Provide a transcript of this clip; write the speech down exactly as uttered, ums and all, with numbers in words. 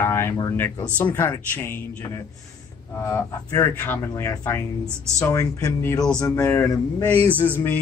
Dime or nickel, some kind of change in it. Uh, very commonly I find sewing pin needles in there, and it amazes me.